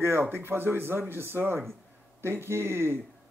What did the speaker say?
Tem que fazer o exame de sangue, tem que